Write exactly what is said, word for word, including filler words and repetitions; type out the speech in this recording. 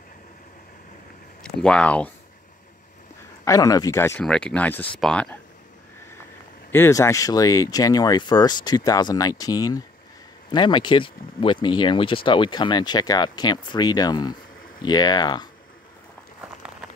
Wow. I don't know if you guys can recognize this spot. It is actually January first, two thousand nineteen. And I have my kids with me here, and we just thought we'd come and check out Camp Freedom. Yeah.